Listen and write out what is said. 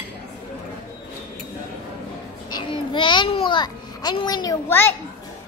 And then what? And when you're wet.